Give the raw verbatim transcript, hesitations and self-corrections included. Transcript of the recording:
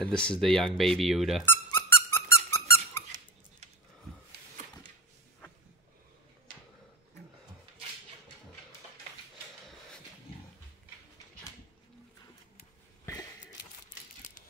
And this is the young baby Yoda.